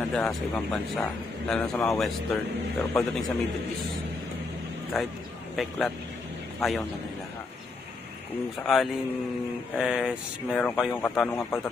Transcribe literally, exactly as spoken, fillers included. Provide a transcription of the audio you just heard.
Canada, sa ibang bansa, lalo na sa mga Western. Pero pagdating sa Middle East, kahit peklat, ayaw na nila. Kung sakaling eh, meron kayong katanungan pagdating